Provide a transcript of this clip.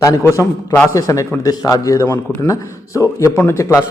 దానికోసం క్లాసెస్ అనేటువంటిది స్టార్ట్ చేద్దాం అనుకుంటున్నా. సో ఎప్పటి నుంచి క్లాస్?